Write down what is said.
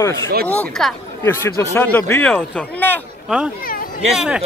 Luka. Jesi do sad dobijao to? Ne. A? Ne.